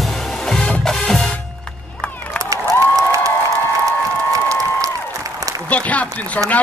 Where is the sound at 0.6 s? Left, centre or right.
Centre.